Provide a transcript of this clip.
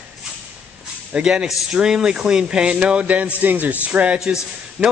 Again, extremely clean paint, no dents, dings, or scratches. No